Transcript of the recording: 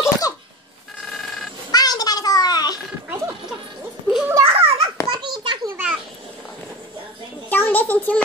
Find the dinosaur! Are you trying to picture of Steve? No, what the fuck are you talking about? Don't listen to